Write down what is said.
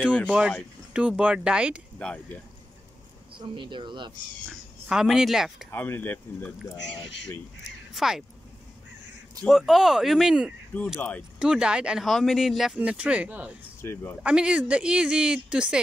Two bird died. Died, yeah. So many there are left? How many left? How many left in the tree? Five. Two, Oh, you mean two died. Two died, and how many left in the tree? Birds. Three birds. I mean, it's the easy to say.